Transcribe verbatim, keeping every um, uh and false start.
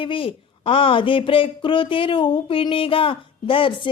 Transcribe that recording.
ఆది ప్రకృతి రూపిణిగా దర్శి.